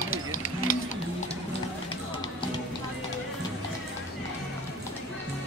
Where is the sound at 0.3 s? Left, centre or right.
Left.